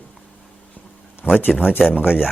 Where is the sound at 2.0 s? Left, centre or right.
Centre.